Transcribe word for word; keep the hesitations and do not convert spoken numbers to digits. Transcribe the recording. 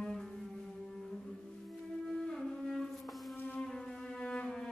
(no speech)